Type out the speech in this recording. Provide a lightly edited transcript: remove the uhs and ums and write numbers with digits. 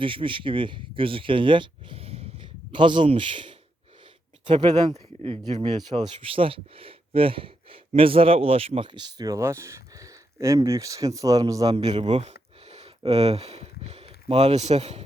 Düşmüş gibi gözüken yer kazılmış. Tepeden girmeye çalışmışlar ve mezara ulaşmak istiyorlar. En büyük sıkıntılarımızdan biri bu. Maalesef.